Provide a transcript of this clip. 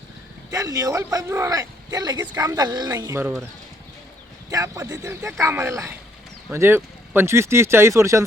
त्या लेवल पाईपवर आहे, ते लगेच काम झालेलं नाही. बरोबर आहे. त्या पद्धतीने ते काम आलेलं आहे. म्हणजे 25, 30, 40 वर्षांचं.